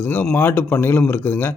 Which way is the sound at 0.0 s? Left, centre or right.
Left.